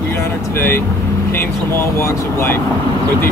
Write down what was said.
We honor today came from all walks of life, but these